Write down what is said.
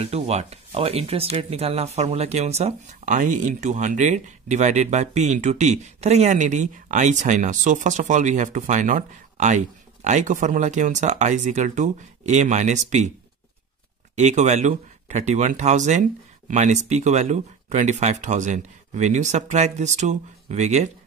To what? अब interest rate निकाल्न formula के हुन्छ? I into 100 divided by P into T. तर यहाँनिर आई छैन, so first of all we have to find out I. I को फर्मुला के हुन्छ? I is equal to A minus P. A को value 31,000 minus P को value 25,000. When you subtract this two, we get